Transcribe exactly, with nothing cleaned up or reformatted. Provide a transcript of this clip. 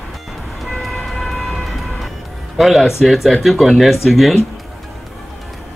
All are set. I click on next again.